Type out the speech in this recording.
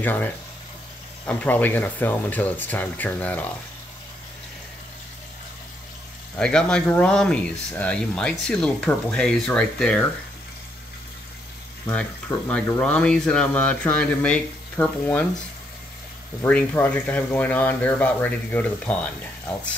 On it. I'm probably going to film until it's time to turn that off. I got my gouramis. You might see a little purple haze right there. My gouramis that I'm trying to make purple ones. The breeding project I have going on, they're about ready to go to the pond.